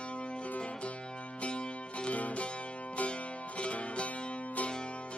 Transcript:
(no speech)